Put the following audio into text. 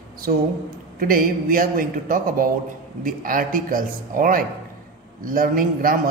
So today we are going to talk about the articles. Alright, learning grammar.